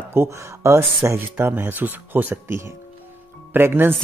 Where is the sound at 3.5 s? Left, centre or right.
Right.